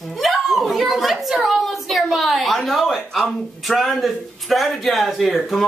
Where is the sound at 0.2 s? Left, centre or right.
Centre.